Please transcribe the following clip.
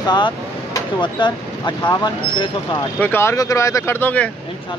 774 58 660। कोई कार को करवाए तो कर दोगे?